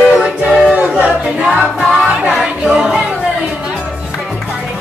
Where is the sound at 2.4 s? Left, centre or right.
Centre.